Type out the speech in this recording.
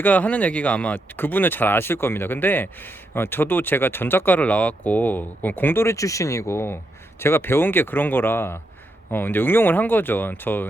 제가 하는 얘기가 아마 그분을 잘 아실 겁니다. 근데 저도 제가 전작가를 나왔고 공돌이 출신이고 제가 배운 게 그런 거라 이제 응용을 한 거죠. 저.